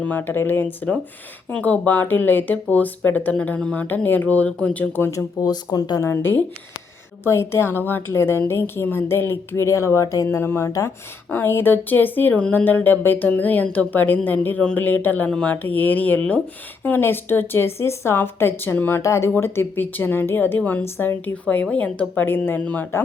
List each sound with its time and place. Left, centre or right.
0.0 s a woman's voice: left
5.1 s speech: left
6.0 s a woman's voice: left
10.3 s a woman's voice: left
11.3 s a woman's voice: left; by 15.5 s centre
15.6 s a woman's voice: left